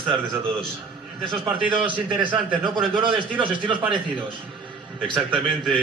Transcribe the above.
Tardes a todos. De esos partidos interesantes, ¿no? Por el duelo de estilos, estilos parecidos. Exactamente.